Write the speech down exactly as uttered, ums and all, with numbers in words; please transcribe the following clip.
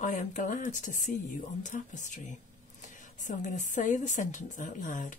I am glad to see you on Tapestry. So I'm going to say the sentence out loud.